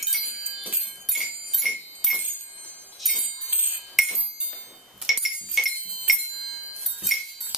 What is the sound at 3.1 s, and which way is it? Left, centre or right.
Jingle bell, right.